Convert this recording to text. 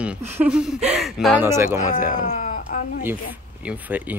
No, no sé cómo se llama. No sé qué.